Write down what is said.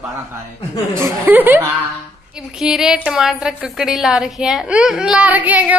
खीरे, टमाटर, ककड़ी ला रखी है, ला रखी है।